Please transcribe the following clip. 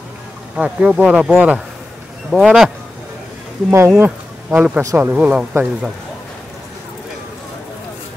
Aqui é o Bora Bora. Bora! Tomar uma. Olha o pessoal, eu vou lá, tá eles ali.